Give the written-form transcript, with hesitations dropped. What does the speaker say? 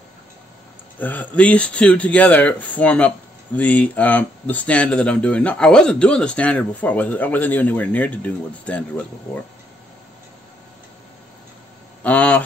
These two together form up the standard that I'm doing. No, I wasn't doing the standard before. I wasn't even anywhere near to doing what the standard was before.